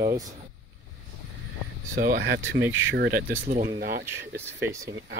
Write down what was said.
So I have to make sure that this little notch is facing